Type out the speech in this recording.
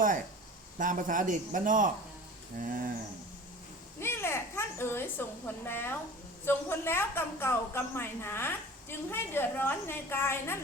ย ตามภาษาเด็กบ้านนอก นี่แหละท่านเอ๋ยส่งผลแล้ว ส่งผลแล้วกรรมเก่ากรรมใหม่หนา จึงให้เดือดร้อนในกายนั่น